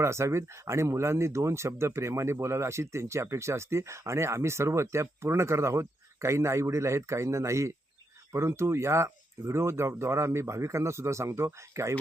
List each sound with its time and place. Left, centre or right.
0.0 s speech: right